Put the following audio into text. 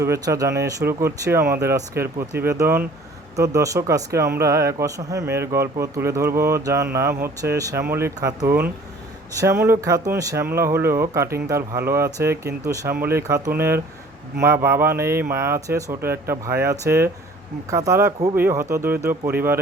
শুভেচ্ছা জানিয়ে শুরু করছি আমাদের আজকের প্রতিবেদন। তো দর্শক, আজকে আমরা এক অসহায় মেয়ের গল্প তুলে ধরব, যার নাম হচ্ছে শ্যামলী খাতুন। শ্যামলী খাতুন শ্যামলা হলেও কাটিং তার ভালো আছে, কিন্তু শ্যামলী খাতুনের মা বাবা নেই, মা আছে, ছোট একটা ভাই আছে। তারা খুবই হতদরিদ্র পরিবারের।